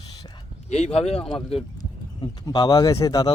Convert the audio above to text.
এইভাবে আমাদের বাবা গেছে, দাদা।